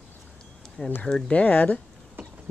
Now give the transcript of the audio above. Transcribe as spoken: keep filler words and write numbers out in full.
And her dad.